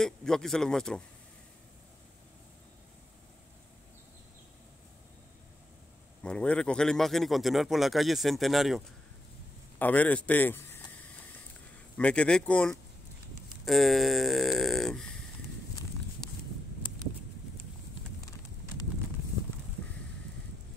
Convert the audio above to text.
Yo aquí se los muestro. Bueno, voy a recoger la imagen y continuar por la calle Centenario. A ver, me quedé con...